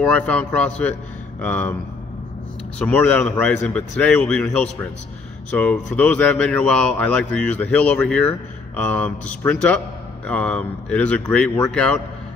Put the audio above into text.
I found CrossFit. So more of that on the horizon, but today we'll be doing hill sprints. So for those that haven't been here a while, I like to use the hill over here to sprint up. It is a great workout.